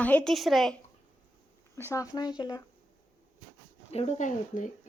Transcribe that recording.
हे तिसरं आहे, साफ नाही केलं. एवढं काय होत नाही.